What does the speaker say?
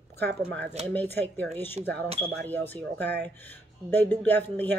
Compromising. It may take their issues out on somebody else here, okay? They do definitely have.